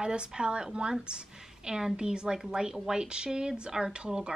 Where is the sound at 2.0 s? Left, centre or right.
Right.